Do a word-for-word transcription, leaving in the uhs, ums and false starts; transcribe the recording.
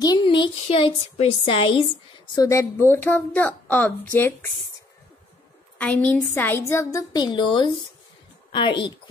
Again, make sure it's precise so that both of the objects, I mean sides of the pillows, are equal.